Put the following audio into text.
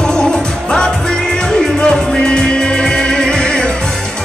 Wat wil je nog meer?